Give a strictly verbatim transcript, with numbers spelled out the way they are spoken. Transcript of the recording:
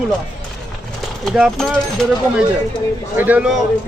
এটা আপনার যেরকম এই যে এটা হলো।